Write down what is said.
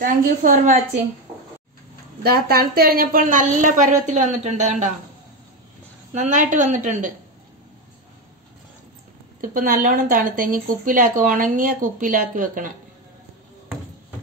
Thank you for watching. ഇതാ തണുത്ത് കഴിഞ്ഞപ്പോൾ നല്ല പരുവത്തിൽ വന്നിട്ടുണ്ട്, കണ്ടോ, നന്നായിട്ട് വന്നിട്ടുണ്ട്. ഇതിപ്പോൾ നല്ലോണം തണുത്ത് ഇനി കുപ്പിലാക്കി, ഉണങ്ങിയ കുപ്പിലാക്കി വെക്കണം.